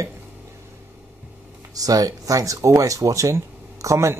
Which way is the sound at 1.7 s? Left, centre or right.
Right.